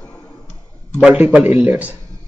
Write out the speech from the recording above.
Multiple inlets.